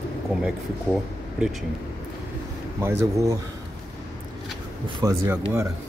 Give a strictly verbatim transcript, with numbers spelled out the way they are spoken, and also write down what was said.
Como é que ficou pretinho. Mas eu vou, vou fazer agora.